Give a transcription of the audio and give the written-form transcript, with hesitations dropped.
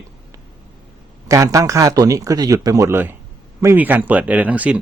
การตั้งค่าตัวนี้ก็จะหยุดไปหมดเลย ไม่มีการเปิดใดๆทั้งสิ้น